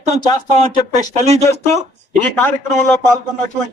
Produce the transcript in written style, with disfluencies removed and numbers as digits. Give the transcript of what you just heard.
చేస్తామని చెప్పేసి తెలియజేస్తూ ఈ కార్యక్రమంలో పాల్గొన్నటువంటి.